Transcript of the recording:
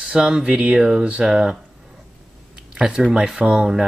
Some videos through my phone.